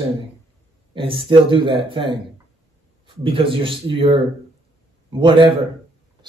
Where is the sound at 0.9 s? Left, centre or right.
Centre.